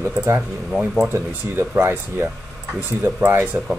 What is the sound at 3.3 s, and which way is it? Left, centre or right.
Speech, right.